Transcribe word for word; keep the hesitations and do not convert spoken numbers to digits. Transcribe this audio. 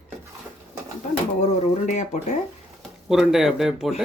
இப்போ நம்ம ஒரு ஒரு உருண்டையாக போட்டு உருண்டை அப்படியே போட்டு.